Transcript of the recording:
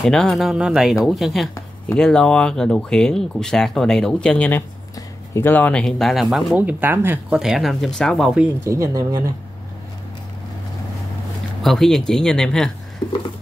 Thì nó đầy đủ chân ha. Thì cái loa rồi điều khiển, cục sạc rồi đầy đủ chân nha anh em. Thì cái loa này hiện tại là bán 480 ha, có thẻ 560, bao phí vận chuyển nha anh em nha anh em. Bao phí vận chuyển nha anh em ha.